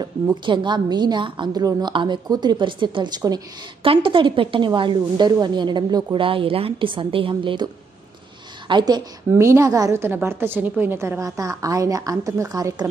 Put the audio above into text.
ముఖ్యంగా మీనా, అందులోనూ ఆమె కూతురి పరిస్థితి తలుచుకొని కంటతడి పెట్టని వాళ్ళు ఉండరు అని అనడంలో కూడా ఎలాంటి సందేహం లేదు. అయితే మీనా గారు తన భర్త చనిపోయిన తర్వాత ఆయన అంతిమ కార్యక్రమం.